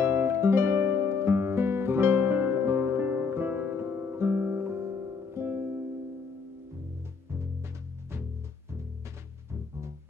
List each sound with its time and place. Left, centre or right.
0.0 s music: right